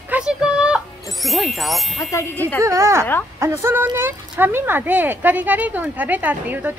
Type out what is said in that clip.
賢い。すごいんちゃう？当たり出た。実はそのね、ファミマでガリガリ君食べたっていう時。